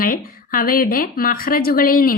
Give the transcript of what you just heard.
അവയുടെ മഖ്റജുകളിൽ.